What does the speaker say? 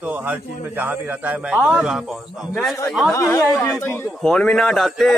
तो हर चीज में जहाँ भी रहता है मैं जरूर वहाँ पहुँचता हूँ। आप भी नहीं आए थे उस दिन तो। फोन भी ना हटाते।